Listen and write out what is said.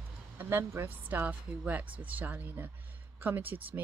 A member of staff who works with Charlena commented to me